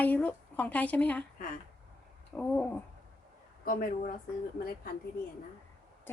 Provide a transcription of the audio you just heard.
ลูกของไทยใช่ไหมคะ ค่ะ โอ้ ก็ไม่รู้เราซื้อเมล็ดพันธุ์ที่นี่นะ